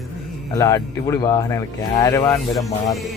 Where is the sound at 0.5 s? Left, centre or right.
Centre.